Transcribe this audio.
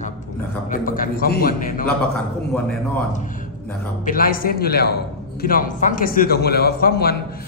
ครับผม นะครับ รับประกันความม่วนแน่นอน รับประกันความม่วนแน่นอนนะครับ เป็นลายเส้นอยู่แล้ว พี่น้องฟังแค่ชื่อก็ฮู้แล้วว่าความม่วน